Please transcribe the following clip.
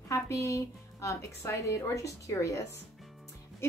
Happy, excited, or just curious. If